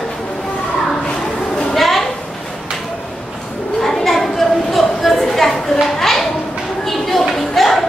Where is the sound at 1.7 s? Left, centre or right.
Centre.